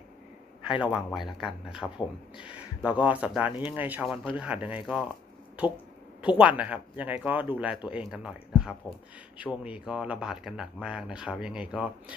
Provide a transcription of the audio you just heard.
ให้ระวังไว้ละกันนะครับผม แล้วก็สัปดาห์นี้ยังไงชาววันพฤหัสยังไงก็ทุกวันนะครับ ยังไงก็ดูแลตัวเองกันหน่อยนะครับผมช่วงนี้ก็ระบาดกันหนักมากนะครับ ยังไงก็